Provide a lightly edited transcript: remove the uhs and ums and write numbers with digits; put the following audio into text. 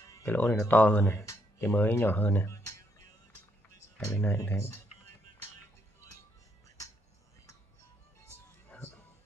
Cái lỗ này nó to hơn này, cái mới nhỏ hơn này. Cái bên này cũng thế.